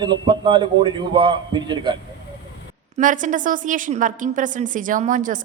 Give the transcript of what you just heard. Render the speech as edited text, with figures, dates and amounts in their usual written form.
34 കോടി രൂപ പിരിച്ചെടുക്കാൻ. Merchant association working president Sijomon Jose.